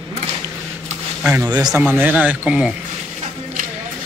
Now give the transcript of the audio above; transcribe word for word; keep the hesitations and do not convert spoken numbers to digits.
Bueno, de esta manera es como